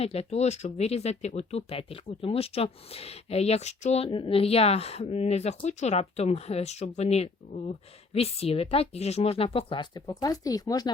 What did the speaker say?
Для того, щоб вирізати оту петельку. Тому що якщо я не захочу раптом, щоб вони висіли, так, їх же ж можна покласти. Покласти їх можна.